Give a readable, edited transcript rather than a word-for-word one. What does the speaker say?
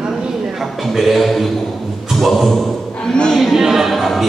Hapa mbele yako yuko mtu wa Mungu. Anakuambia.